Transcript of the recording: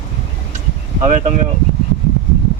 હવે તમે.